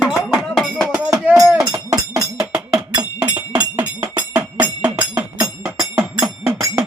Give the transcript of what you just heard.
મારા બાનો વગાડજે.